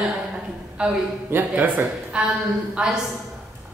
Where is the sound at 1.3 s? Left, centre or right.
Right.